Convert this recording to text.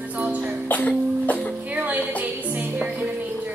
Was all true. Here lay the baby Savior in a manger.